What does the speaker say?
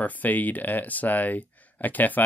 A feed at, say, a cafe.